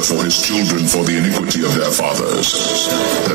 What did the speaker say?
For his children for the iniquity of their fathers, that